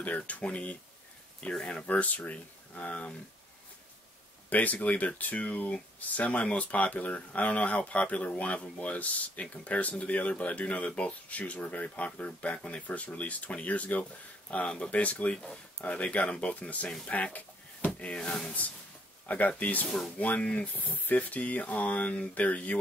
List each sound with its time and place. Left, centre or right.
0.0 s speech: left
1.9 s speech: left
4.5 s speech: left
19.2 s speech: left